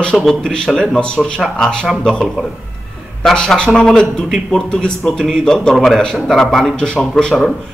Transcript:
1632 সালে নসরত শাহ আসাম দখল করেন। তার শাসনামলে দুটি পর্তুগিজ প্রতিনিধি দল দরবারে আসেন। তারা বাণিজ্য সম্প্রসারণ